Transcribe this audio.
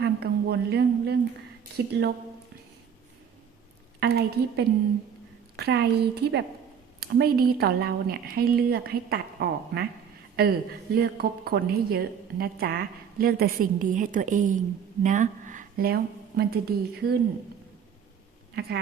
ความกังวลเรื่องคิดลบ อะไรที่เป็นใครที่แบบ ไม่ดีต่อเราเนี่ยให้เลือกให้ตัดออกนะ เลือกคบคนให้เยอะนะจ๊ะ เลือกแต่สิ่งดีให้ตัวเองนะ แล้วมันจะดีขึ้น นะคะ